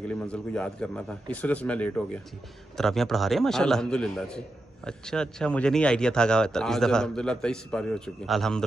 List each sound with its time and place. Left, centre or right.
0.1 s speech: centre